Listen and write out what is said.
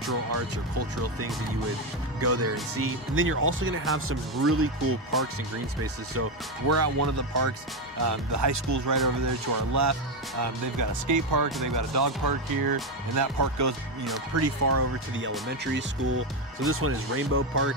Arts or cultural things that you would go there and see. And then you're also going to have some really cool parks and green spaces. So we're at one of the parks. The high school's right over there to our left. They've got a skate park and they've got a dog park here, and that park goes, pretty far over to the elementary school. So this one is Rainbow Park.